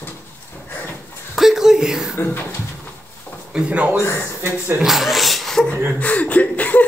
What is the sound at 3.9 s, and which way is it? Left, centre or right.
Speech, left.